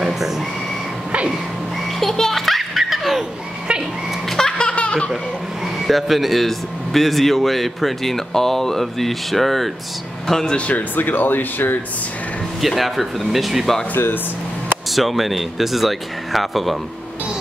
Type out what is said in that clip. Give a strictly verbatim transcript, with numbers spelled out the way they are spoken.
Hi, friend. Hi. Hi. Stefan is busy away printing all of these shirts. Tons of shirts. Look at all these shirts. Getting after it for the mystery boxes. So many. This is like half of them.